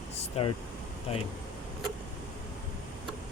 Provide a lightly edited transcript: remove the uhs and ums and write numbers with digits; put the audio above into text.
Start time.